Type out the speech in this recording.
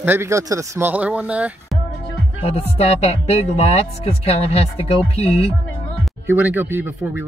Maybe go to the smaller one there. Had to stop at Big Lots because Callum has to go pee. He wouldn't go pee before we